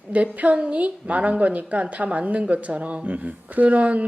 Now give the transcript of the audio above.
내 편이 말한 거니까 다 맞는 것처럼 그런.